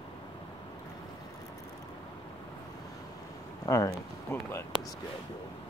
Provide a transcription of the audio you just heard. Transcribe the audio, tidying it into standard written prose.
Alright, we'll let this guy go.